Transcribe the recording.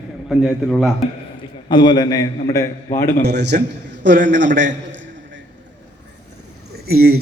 പഞ്ചായത്തിലുള്ള, അതുപോലെ തന്നെ നമ്മുടെ വാർഡ് മെമ്പർ, അതുപോലെ തന്നെ നമ്മുടെ ഈ.